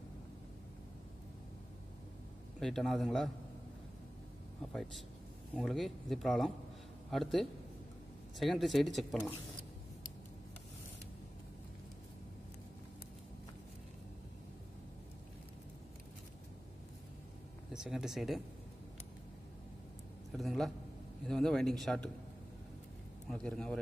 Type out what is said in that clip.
Light on ஆகுதுங்களா? Of ஆயிடுச்சு. உங்களுக்கு இது ப்ராப்ளம். அடுத்து secondary side check பண்ணலாம். இது செகண்டரி சைடு எடுத்துங்களா? இது வந்து வைண்டிங் ஷார்ட்டு உங்களுக்கு இருங்க ஒரு.